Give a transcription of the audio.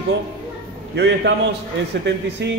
Y hoy estamos en 75.